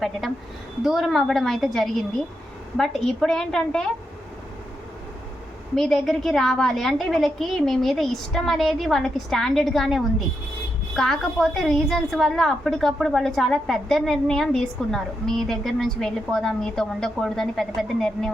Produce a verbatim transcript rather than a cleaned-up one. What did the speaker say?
పెట్టడం, దూరం అవ్వడం అయితే జరిగింది. బట్ ఇప్పుడు ఏంటంటే మీ దగ్గరికి రావాలి అంటే వీళ్ళకి మీ మీద ఇష్టం అనేది వాళ్ళకి స్టాండర్డ్గానే ఉంది. కాకపోతే రీజన్స్ వల్ల అప్పటికప్పుడు వాళ్ళు చాలా పెద్ద నిర్ణయం తీసుకున్నారు. మీ దగ్గర నుంచి వెళ్ళిపోదాం, మీతో ఉండకూడదని పెద్ద పెద్ద నిర్ణయం.